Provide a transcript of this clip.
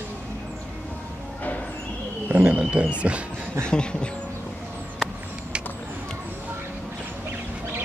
Nani anatesa?